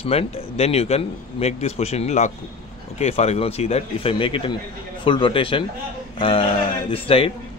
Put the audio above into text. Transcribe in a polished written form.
Then you can make this position in lock. Okay, for example, see that if I make it in full rotation this side.